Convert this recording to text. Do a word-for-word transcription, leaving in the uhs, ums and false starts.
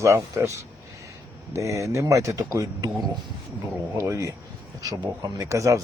Теж. Не, не майте такої дуру, дуру в голові. Якщо Бог вам не казав.